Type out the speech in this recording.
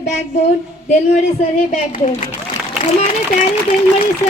Backbone, देलमड़े sir है backbone. हमारे प्यारे देलमड़े sir.